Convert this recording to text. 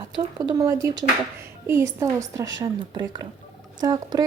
Подумала дівчинка, і їй стало страшенно прикро. Так прикро.